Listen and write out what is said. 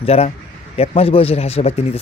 যারা 1 মাস বয়সের হাঁসের বাচ্চা নিতে।